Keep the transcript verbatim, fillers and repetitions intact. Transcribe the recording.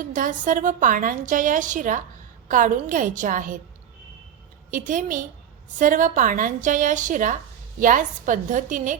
सुद्धा सर्व पानांच्या या शिरा काढून घ्यायच्या आहेत. इथे मी सर्व पानांच्या या शिरा याच पद्धतीने.